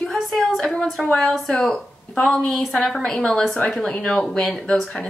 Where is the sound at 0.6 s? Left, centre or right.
Centre.